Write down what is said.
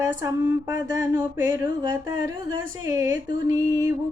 సంపదను పెరుగ తరుగ సేతు నీవు.